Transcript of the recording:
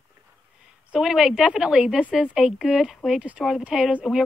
So anyway, definitely this is a good way to store the potatoes, and we are